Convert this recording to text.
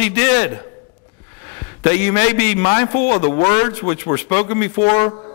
He did. That you may be mindful of the words which were spoken before.